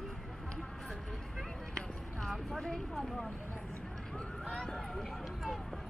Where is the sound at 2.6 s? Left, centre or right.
Centre.